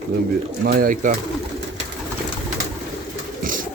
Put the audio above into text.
Gołębie na jajka.